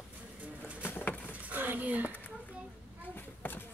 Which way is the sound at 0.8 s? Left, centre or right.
Left.